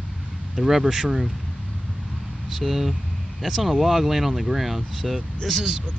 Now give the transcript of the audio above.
The rubber shroom. So that's on a log laying on the ground. So this is what